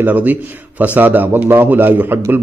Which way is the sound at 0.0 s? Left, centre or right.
Right.